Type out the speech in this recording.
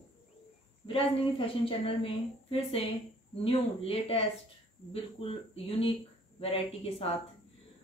विराजनैनी fashion channel में फिर से न्यू लेटेस्ट बिल्कुल यूनिक वैरायटी के साथ।